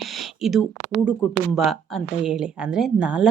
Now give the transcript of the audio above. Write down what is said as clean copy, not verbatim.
ಇದು ಕೂಡು ಕುಟುಂಬ ಅಂತ ಹೇಳಿ, ಅಂದರೆ 4.